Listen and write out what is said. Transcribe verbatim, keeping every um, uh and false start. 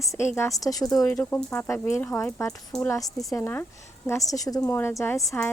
এই গাছটা শুধু ওইরকম পাতা বের হয়, বাট ফুল আসতেছে না, গাছটা শুধু মরে যায়। ছায়া।